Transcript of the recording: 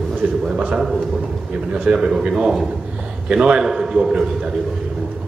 Bueno, si se puede pasar, pues bueno, bienvenido sea, pero que no es el objetivo prioritario, lógicamente.